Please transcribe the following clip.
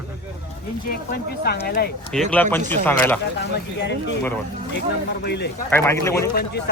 300 1.25 सांगायला आहे. 1,25,000 सांगायला. कामाची गॅरंटी. बरोबर. एक नंबर बैल आहे. काय मागितले कोणी? 1.25.